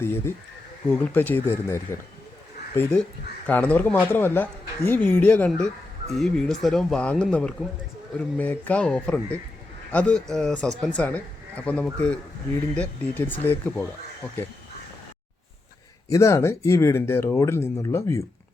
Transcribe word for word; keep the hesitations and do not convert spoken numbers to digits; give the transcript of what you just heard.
തീയതി ഗൂഗിൾ പേ ചെയ്ത് തരുന്നതായിരിക്കും കേട്ടോ. അപ്പോൾ ഇത് കാണുന്നവർക്ക് മാത്രമല്ല, ഈ വീഡിയോ കണ്ട് ഈ വീട് സ്ഥലവും വാങ്ങുന്നവർക്കും ഒരു മെഗാ ഓഫറുണ്ട്. അത് സസ്പെൻസാണ്. അപ്പം നമുക്ക് വീടിന്റെ ഡീറ്റെയിൽസിലേക്ക് പോകാം. ഓക്കെ, ഇതാണ് ഈ വീടിന്റെ റോഡിൽ നിന്നുള്ള വ്യൂ.